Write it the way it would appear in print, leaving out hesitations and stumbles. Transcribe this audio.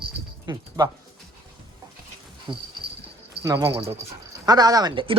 വാ. എന്നാ മോൻ കൊണ്ടുപോക്കും. അതാ അവന്റെ ഇത്.